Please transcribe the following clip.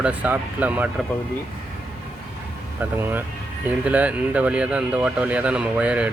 ஷாஃப்ட்டில் மாற்ற பகுதி பார்த்துக்கோங்க. இதில் இந்த வழியாக தான், இந்த ஓட்ட வழியாக தான் நம்ம ஒயர்.